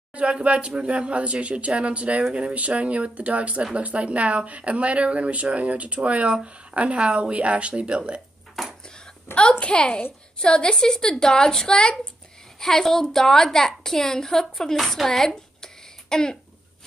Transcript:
Welcome back to my grandfather's YouTube channel. Today we're going to be showing you what the dog sled looks like now, and later we're going to be showing you a tutorial on how we actually build it. Okay, so this is the dog sled. It has a little dog that can hook from the sled, and